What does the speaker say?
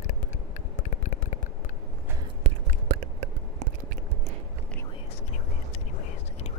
Anyways, anyways, anyways, anyways.